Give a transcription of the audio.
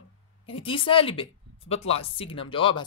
يعني T سالبه، فبيطلع ال signum جوابها.